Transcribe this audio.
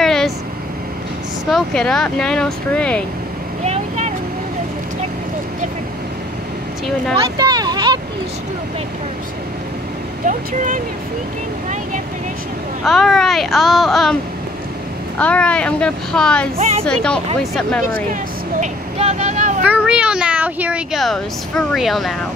There it is. Smoke it up, 903. Yeah, we got a little bit of a technical difficulty. See you in What the heck, you stupid person? Don't turn on your freaking high definition light. All right, I'm gonna pause so don't waste up memory. Go, go, go. For real now, here he goes. For real now.